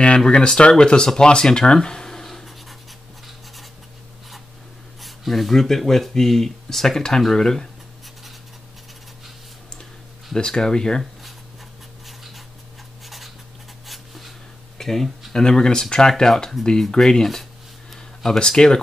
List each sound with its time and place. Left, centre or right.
0.2 s speech: centre
5.0 s speech: centre
10.3 s speech: centre
12.1 s dog: centre
13.0 s writing: centre
13.8 s dog: centre
14.8 s speech: centre
15.4 s speech: centre